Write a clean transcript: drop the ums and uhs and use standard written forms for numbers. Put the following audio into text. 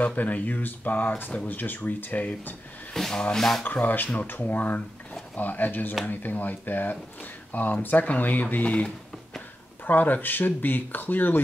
Up in a used box that was just retaped, not crushed, no torn edges or anything like that. Secondly, the product should be clearly